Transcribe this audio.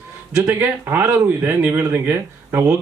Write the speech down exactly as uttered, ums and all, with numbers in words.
ಜೊತೆಗೆ ಹಾರರು ಇದೆ. ನೀವು ಹೇಳ್ದಂಗೆ ನಾವು ಹೋಗಿ.